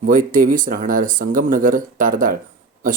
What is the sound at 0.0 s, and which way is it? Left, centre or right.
Speech, right.